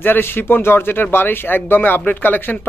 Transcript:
যারা শিপন জর্জেটের বারিশ একদমই আপডেট কালেকশন।